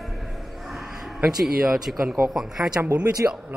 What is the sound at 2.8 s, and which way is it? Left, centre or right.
Speech, right.